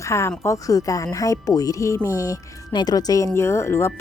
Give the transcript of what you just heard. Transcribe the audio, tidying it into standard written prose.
ข้ามก็คือการให้ปุ๋ยที่มีไนโตรเจนเยอะหรือว่า